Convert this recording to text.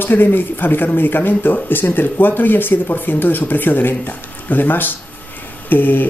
De fabricar un medicamento es entre el 4 y el 7% de su precio de venta. Lo demás,